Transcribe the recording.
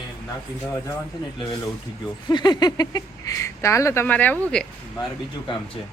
નાખી જવાનું છે ને એટલે વહેલો ઉઠી ગયો. તો હાલો, તમારે આવવું કે? મારે બીજું કામ છે.